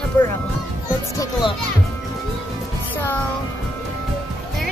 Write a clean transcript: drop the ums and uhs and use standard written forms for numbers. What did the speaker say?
Burrow. Let's take a look. So,